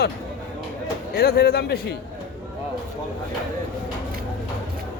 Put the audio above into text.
এরা ধরে দাম বেশি।